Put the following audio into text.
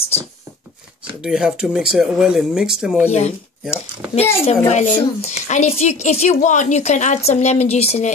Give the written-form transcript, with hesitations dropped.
So do you have to mix it well in? Mix them well in. Yeah. Mix them well in. And if you want, you can add some lemon juice in it.